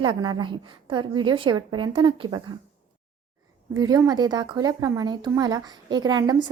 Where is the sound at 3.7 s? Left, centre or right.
Centre.